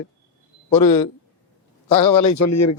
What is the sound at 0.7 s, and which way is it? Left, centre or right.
Speech, left.